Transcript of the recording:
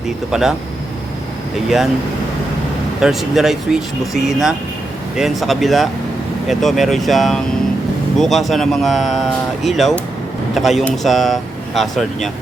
Dito pala. Ayan. Turn signal light switch, busina. Then sa kabila, ito meron siyang bukasan ng mga ilaw, tsaka yung sa hazard niya.